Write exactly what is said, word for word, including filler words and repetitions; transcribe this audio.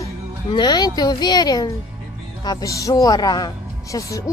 Не, ты уверен? Обжора. Сейчас.